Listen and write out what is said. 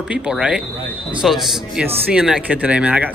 People, right? Right. So exactly. Seeing that kid today, man, I got